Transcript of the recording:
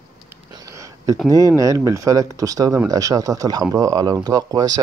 2. علم الفلك. تستخدم الأشعة تحت الحمراء على نطاق واسع.